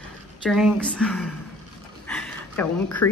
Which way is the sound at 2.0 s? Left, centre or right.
Centre.